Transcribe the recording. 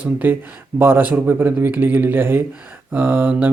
ते 1200 रुपयेपर्यंत विकली गेलेली आहे. नवीन.